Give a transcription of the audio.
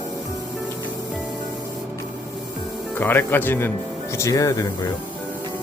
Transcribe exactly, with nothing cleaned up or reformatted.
그 아래까지는 굳이 해야 되는 거예요?